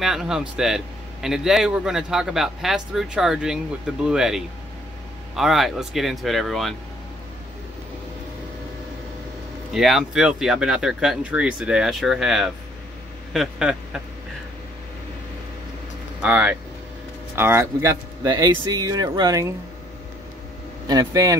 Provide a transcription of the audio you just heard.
Mountain Homestead, and today we're going to talk about pass-through charging with the Bluetti. Alright, let's get into it, everyone. Yeah, I'm filthy. I've been out there cutting trees today. I sure have. Alright, we got the AC unit running and a fan